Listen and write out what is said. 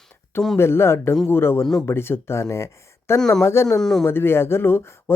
ತುಂಬೆಲ್ಲ ಡಂಗೂರವನ್ನು ಬಡಿಸುತ್ತಾನೆ. ತನ್ನ ಮಗನನ್ನು ಮದುವೆಯಾಗಲು.